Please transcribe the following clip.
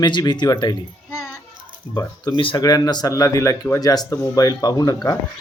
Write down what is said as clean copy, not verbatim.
चष्म्याची भीती वाटायली. बरं, तुम्ही सगळ्यांना सल्ला दिला किंवा जास्त मोबाईल पाहू नका.